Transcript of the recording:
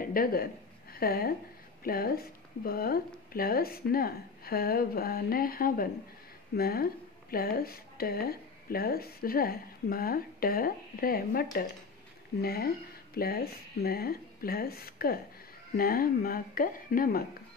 डगर। ह प्लस व प्लस न, ह व न हवन। म प्लस ट प्लस र, म ट र मटर। न प्लस म प्लस क, न म क नमक।